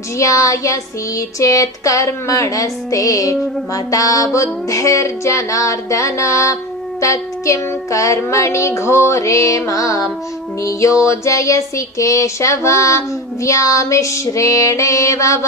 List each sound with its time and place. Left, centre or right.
0.2 s child singing: left